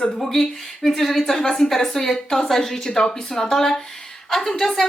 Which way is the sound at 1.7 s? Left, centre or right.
Centre.